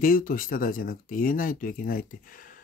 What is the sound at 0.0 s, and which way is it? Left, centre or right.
Speech, left.